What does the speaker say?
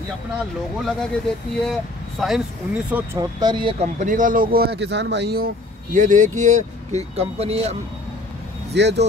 ये अपना लोगो लगा के देती है। साइंस 1976 ये कंपनी का लोगो है किसान भाइयों। ये देखिए कि कंपनी ये जो।